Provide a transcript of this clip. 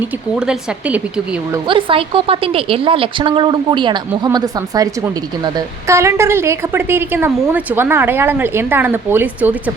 എനിക്ക് കൂടുതൽ ശക്തി ലഭിക്കുകയുള്ളൂ. ഒരു സൈക്കോപാത്തിന്റെ എല്ലാ ലക്ഷണങ്ങളോടും കൂടിയാണ് മുഹമ്മദ് സംസാരിച്ചു കൊണ്ടിരിക്കുന്നത്. കലണ്ടറിൽ രേഖപ്പെടുത്തിയിരിക്കുന്ന 3 ചുവന്ന അടയാളങ്ങൾ എന്താണെന്ന് പോലീസ് ചോദിച്ചപ്പോൾ